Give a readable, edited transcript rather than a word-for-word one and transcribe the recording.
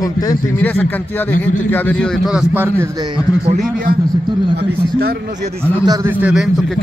Contento y mira esa cantidad de gente que ha venido de todas partes de Bolivia a visitarnos y a disfrutar de este evento que